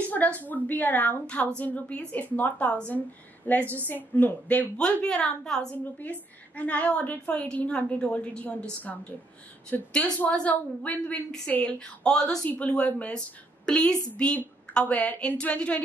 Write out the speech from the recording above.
These products would be around 1000 rupees, if not 1000, let's just say no, they will be around 1000 rupees, and I ordered for 1800 already on discounted. So this was a win-win sale. All those people who have missed, please be aware, in 2020.